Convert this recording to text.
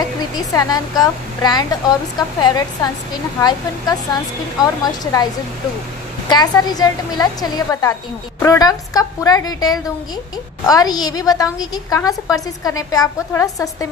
कृति सैनन का ब्रांड और उसका favourite sunscreen hyphen का सनस्क्रीन और मॉइस्चराइजर 2। कैसा रिजल्ट मिला चलिए बताती हूँ। प्रोडक्ट्स का पूरा डिटेल दूंगी और ये भी बताऊंगी कि कहाँ से परचेज करने पे आपको थोड़ा सस्ते।